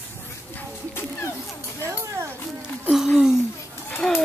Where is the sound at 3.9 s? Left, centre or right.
Centre.